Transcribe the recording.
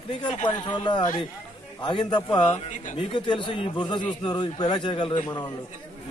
Technical points వల్ల అది ఆగింది తప్ప మీకు తెలుసు, ఈ బురద చూస్తున్నారు, ఇప్పుడు ఎలా చేయగలరు మన వాళ్ళు?